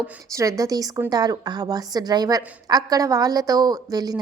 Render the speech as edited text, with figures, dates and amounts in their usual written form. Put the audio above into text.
శ్రద్ధ తీసుకుంటారు ఆ bus driver. అక్కడ వాళ్ళతో వెళ్ళిన.